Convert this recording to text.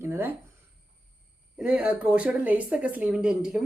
ഇത് ക്രോഷിയുടെ ലേസൊക്കെ സ്ലീവിന്റെ എൻഡിലും.